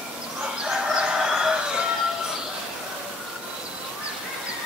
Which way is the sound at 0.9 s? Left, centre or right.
Centre.